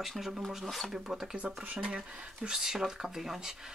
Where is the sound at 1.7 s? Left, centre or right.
Right; by 3.5 s centre.